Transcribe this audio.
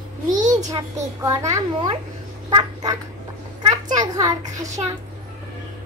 নিজ হাতে করা মোর পাক্কা কাঁচা ঘর খাসা।